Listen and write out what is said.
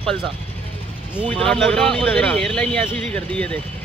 सा मुंह इतना मोटा और तेरी हेयरलाइन ऐसी सी कर दी है देख।